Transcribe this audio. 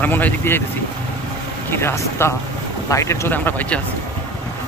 মনে হয় এদিক দিয়ে যাইতেছি। কি রাস্তা, লাইটের জোরে আমরা বাইচে আছি।